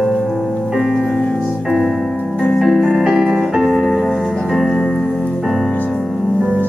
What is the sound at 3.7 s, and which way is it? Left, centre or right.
Music, centre.